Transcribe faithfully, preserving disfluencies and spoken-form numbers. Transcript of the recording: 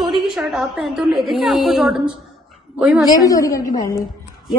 चोरी की शर्ट आप पहनते हो, ले देते हैं आपको जॉर्डन, कोई मसला नहीं। ये भी चोरी करके पहन ली।